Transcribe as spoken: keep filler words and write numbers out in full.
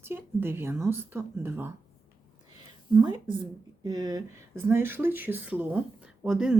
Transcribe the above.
дев'яносто два. Ми знайшли число один.